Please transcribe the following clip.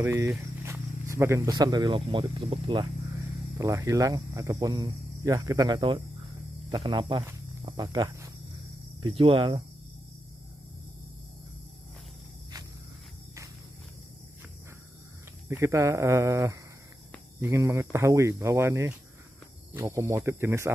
Dari sebagian besar dari lokomotif tersebut telah hilang ataupun ya kita nggak tahu entah kenapa, apakah dijual. Ini kita ingin mengetahui bahwa ini lokomotif jenis